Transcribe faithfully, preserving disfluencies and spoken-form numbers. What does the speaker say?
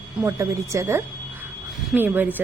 മുട്ട പൊരിച്ചത്, മീൻ പൊരിച്ചത്.